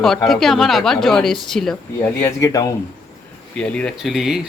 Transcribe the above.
পর থেকে আমার আবার জ্বর এসেছিল। পিয়ালি আজকে ডাউন। পিয়ালির অ্যাকচুয়ালি।